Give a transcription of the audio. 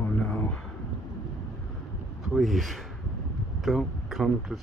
Oh no. Please don't come to